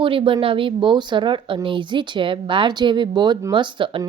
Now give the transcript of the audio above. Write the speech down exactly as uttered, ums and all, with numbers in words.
પૂરી બનાવવી બહુ સરળ અને ઇઝી છે. બહાર જેવી બહુ જ મસ્ત અને.